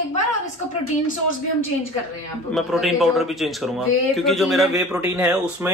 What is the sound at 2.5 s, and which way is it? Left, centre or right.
A man's voice, centre.